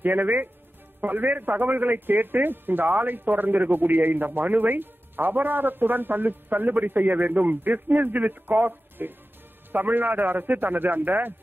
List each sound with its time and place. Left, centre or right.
0.0 s a man's voice: right